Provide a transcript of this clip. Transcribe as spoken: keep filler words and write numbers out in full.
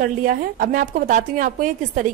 कर लिया है। अब मैं आपको बताती हूँ आपको ये किस तरीके।